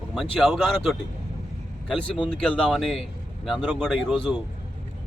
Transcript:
ఒక మంచి అవగాహనతోటి కలిసి ముందుకెళ్దామని మీ అందరం కూడా ఈరోజు.